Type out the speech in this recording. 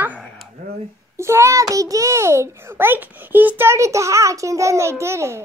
Really? Yeah, they did. Like, he started to hatch and then they didn't.